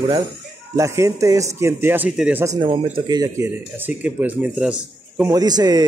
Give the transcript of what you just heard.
La gente es quien te hace y te deshace en el momento que ella quiere. Así que pues mientras, como dice